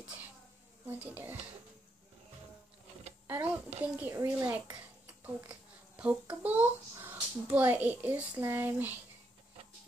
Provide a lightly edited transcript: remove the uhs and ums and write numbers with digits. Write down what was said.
Went in there. I don't think it really like pokeable, but it is slime.